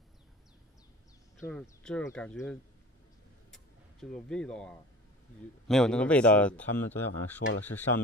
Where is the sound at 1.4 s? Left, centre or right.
Centre.